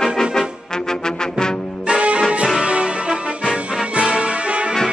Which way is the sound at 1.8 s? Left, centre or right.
Right.